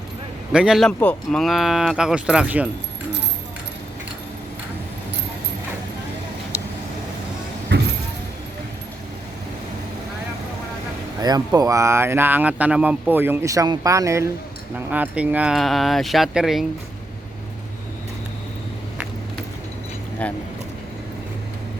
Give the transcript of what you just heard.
Ganyan lang po mga ka-construction. Ayan po, inaangat na naman po yung isang panel ng ating shuttering. Ayan.